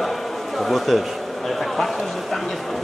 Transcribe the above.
To było też. Ale tak patrzę, że tam jest.